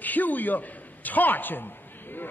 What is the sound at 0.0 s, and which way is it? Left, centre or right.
A man's voice, left.